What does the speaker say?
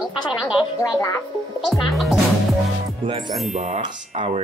Special reminder, you wear gloves, face mask, and face shield. Let's unbox our